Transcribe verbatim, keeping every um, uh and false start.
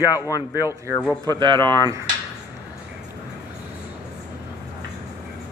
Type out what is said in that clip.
Got one built here. We'll put that on.